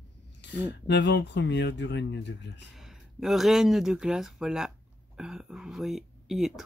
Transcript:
L'avant-première du règne de glace. Le règne de glace, voilà. Vous voyez, il est